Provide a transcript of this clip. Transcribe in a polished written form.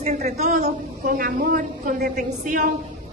Entre todos, con amor, con detención.